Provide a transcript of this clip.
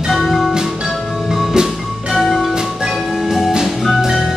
(no speech)